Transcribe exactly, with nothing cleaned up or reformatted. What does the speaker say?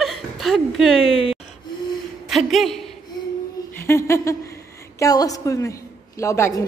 थक गए, थक गए। क्या हुआ स्कूल में? लाओ बैग में।